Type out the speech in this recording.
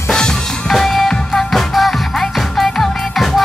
心爱的，毋通怪我，爱情拜托你等我。